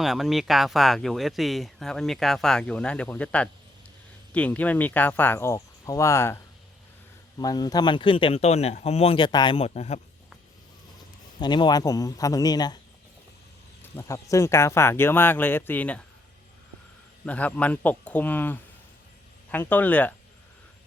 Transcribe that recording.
อ่ะมันมีกาฝากอยู่ FC นะครับมันมีกาฝากอยู่นะ เดี๋ยวผมจะตัด กิ่งที่มันมีกาฝากออก เพราะว่า มันถ้ามันขึ้นเต็มต้นเนี่ยมะม่วงจะตายหมดนะครับ อันนี้เมื่อวานผมทำถึงนี่นะ ครับ ซึ่งกาฝากเยอะมากเลย FC เนี่ย นะครับ มันปกคลุม ทั้งต้นเลย